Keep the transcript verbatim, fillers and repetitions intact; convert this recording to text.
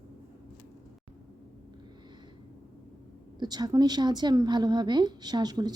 তো ছাঁকুনির সাহায্যে আমি ভালোভাবে শাঁসগুলো।